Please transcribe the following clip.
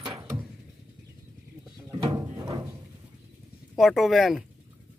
Auto van.